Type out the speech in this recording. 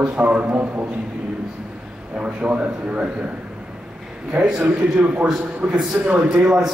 Horsepower, multiple GPUs. And we're showing that to you right here. Okay, so we could do, of course, we could simulate daylight.